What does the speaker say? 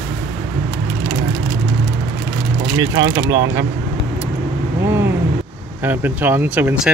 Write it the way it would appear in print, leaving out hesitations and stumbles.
ผมมีช้อนสำรองครับ เป็นช้อน Swensen's.